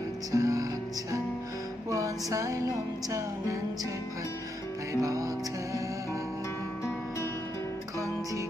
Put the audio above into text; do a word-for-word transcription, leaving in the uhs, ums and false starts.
จากฉัน วอนสายลมเจ้านั้นช่วยพัดไปบอกเธอ คนที่